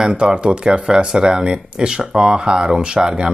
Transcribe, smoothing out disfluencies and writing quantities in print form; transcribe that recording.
Tartót kell felszerelni, és a három sárgán.